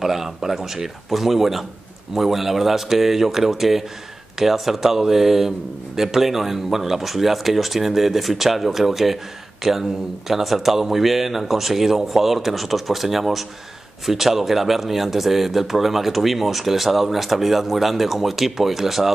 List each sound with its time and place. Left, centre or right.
0.0 s speech: centre